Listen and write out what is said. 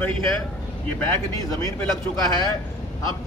रही है। ये बैग नहीं, जमीन पे लग चुका है। हम।